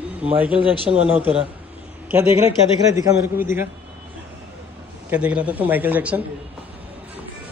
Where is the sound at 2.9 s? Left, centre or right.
Centre.